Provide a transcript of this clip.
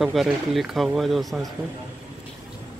सबका रेट लिखा हुआ है दोस्तों इस पर।